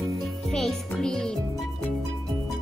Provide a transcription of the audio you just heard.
Face cream.